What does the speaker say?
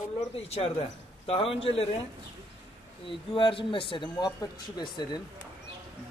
Yavruları da içeride. Daha önceleri güvercin besledim, muhabbet kuşu besledim.